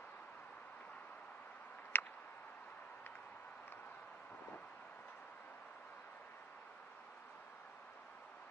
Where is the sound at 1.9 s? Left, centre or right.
Left.